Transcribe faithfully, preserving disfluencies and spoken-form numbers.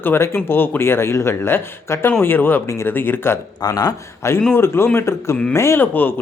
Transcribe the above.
வரைக்கும் போகக்கூடிய ரயில்களில் கட்டண உயர்வு அப்படிங்கிறது இருக்காது. ஆனால் ஐநூறு கிலோமீட்டருக்கு மேலே போகக்கூடிய.